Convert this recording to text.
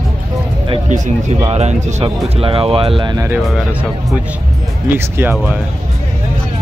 21 इंची 12 इंची सब कुछ लगा हुआ है, लाइनरे वगैरह सब कुछ मिक्स किया हुआ है।